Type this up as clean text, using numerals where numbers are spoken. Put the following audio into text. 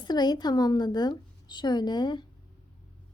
Sırayı tamamladım. Şöyle.